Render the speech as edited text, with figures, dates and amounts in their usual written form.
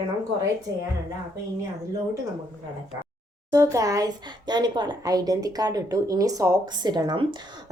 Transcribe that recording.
കുറേ ചെയ്യാനുണ്ട്. അപ്പോൾ ഇനി അതിലോട്ട് നമുക്ക് കിടക്കാം. സോ ഗായ്സ്, ഞാനിപ്പോൾ ഐഡൻറ്റി കാർഡ് ഇട്ടു. ഇനി സോക്സ് ഇടണം.